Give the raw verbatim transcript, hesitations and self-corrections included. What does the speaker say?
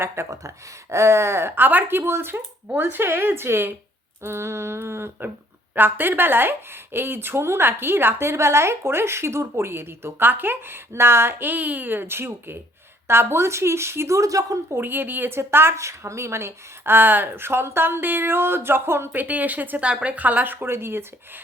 একটা কথা, আবার কি বলছে, বলছে যে রাতের বেলায় এই ঝনু নাকি রাতের বেলায় করে সিঁদুর পরিয়ে দিত। কাকে না এই ঝিউকে। তা বলছি সিঁদুর যখন পরিয়ে দিয়েছে, তার স্বামী মানে সন্তানদেরও যখন পেটে এসেছে তারপরে খালাস করে দিয়েছে।